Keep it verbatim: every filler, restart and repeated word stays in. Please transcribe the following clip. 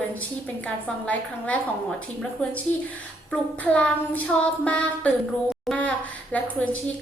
อนชี่เป็นการฟังไลฟ์ครั้งแรกของหมอทีมและครูแอนชี่ปลุกพลังชอบมากตื่นรู้มาก และครูแอนชี่